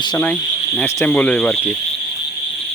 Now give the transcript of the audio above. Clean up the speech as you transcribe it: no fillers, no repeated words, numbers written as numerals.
সমস্যা নাই, next time বলে আর কি।